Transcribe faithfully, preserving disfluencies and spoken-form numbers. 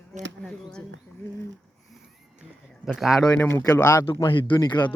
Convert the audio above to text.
તો કાઢો એને મૂકેલું. આ ટૂંકમાં સીધું નીકળતું.